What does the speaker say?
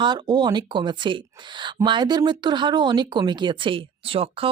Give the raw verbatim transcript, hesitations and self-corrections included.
হারও অনেক কমেছে। মায়েদের মৃত্যুর হারও অনেক কমে গিয়েছে। যক্ষ্মা।